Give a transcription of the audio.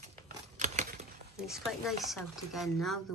And it's quite nice out again now, the